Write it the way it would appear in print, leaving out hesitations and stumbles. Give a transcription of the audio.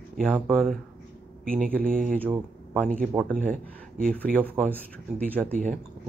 यहाँ पर पीने के लिए ये जो पानी की बॉटल है ये free of cost दी जाती है।